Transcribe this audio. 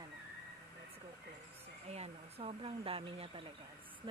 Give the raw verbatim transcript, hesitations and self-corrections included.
Let's go closer. Ayan o, sobrang dami niya talaga.